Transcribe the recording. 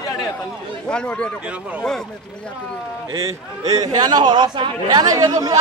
Heana horo. Heana gĩtũmi.